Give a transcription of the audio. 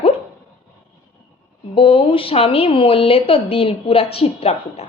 বউ স্বামী মরলে তো দিল পুরা ছিত্রা ফুটা।